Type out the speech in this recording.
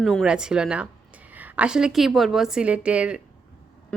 নোংরা ছিল না। আসলে কি বলবো, সিলেটের।